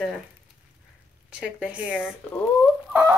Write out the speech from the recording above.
Check the hair. Ooh.